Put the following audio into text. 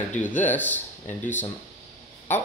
Do this and do some.